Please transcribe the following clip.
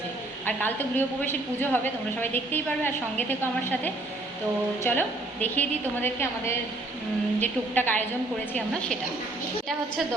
আর কাল তো গৃহপ্রবেশের পুজো হবে, তোমরা সবাই দেখতেই পারবে, আর সঙ্গে থেকো আমার সাথে। তো চলো দেখিয়ে দিই তোমাদেরকে আমাদের যে টুকটাক আয়োজন করেছি আমরা সেটা। এটা হচ্ছে।